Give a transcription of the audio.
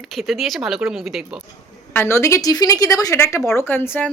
খেতে দিয়ে এসে ভালো করে মুভি দেখবো। আর নদীকে টিফিনে কি দেবো সেটা একটা বড় কনসার্ন।